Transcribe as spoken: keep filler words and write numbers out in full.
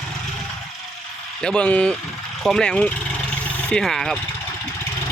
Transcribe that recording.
เดี๋ยวเบิ่งความแรงของ ที่หาครับ